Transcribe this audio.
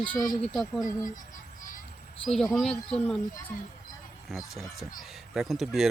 সহযোগিতা করবে, সেই রকমই একজন মানুষ চাই। আচ্ছা আচ্ছা, তো এখন তো বিয়ের।